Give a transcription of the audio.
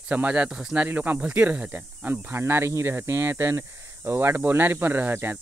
समाजात हसणारी लोकां भलती राहत्यात आणि भांडणारीही राहत्यात आणि वाट बोलणारी पण राहत्यात.